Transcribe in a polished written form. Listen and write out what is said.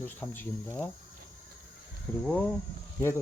누수 탐지기입니다. 그리고 얘도.